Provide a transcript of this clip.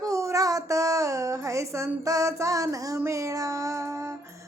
पुरात है संत चान मेळा.